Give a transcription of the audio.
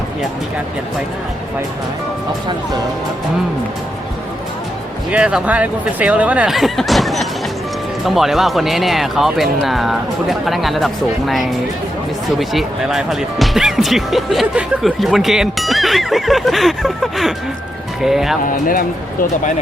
เปลี่ยนมีการเปลี่ยนไฟหน้าไฟท้าย ออปชั่นเสริมครับ อืม มึงจะสัมภาษณ์ให้กูเป็นเซลล์เลยวะเนี่ย ต้องบอกเลยว่าคนนี้เนี่ยเขาเป็นผู้พนักงานระดับสูงในมิตซูบิชิ ในลายผลิต คืออยู่บนเคน โอเคครับ แนะนำตัวต่อไปหน่อย.